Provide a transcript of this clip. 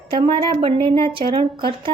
તમારા બંનેના ચરણ કરતા.